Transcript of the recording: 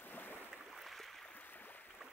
(no speech)